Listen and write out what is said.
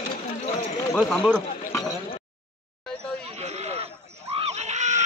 बस थांबव.